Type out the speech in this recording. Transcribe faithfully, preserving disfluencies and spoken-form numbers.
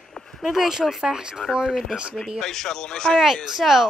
Maybe I shall fast forward this video. Space shuttle mission is Alright, so.